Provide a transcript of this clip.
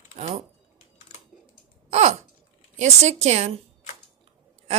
Oh. Oh, yes it can.